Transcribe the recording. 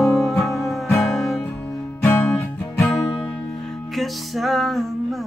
Kasama.